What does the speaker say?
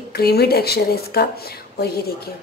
Creamy texture है इसका। और ये देखिए।